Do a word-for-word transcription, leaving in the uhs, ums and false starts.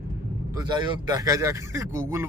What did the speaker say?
তো যাই হোক, দেখা যাক, গুগল।